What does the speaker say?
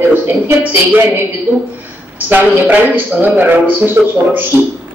Вирусной инфекции. Я имею в виду постановление правительства номер 847.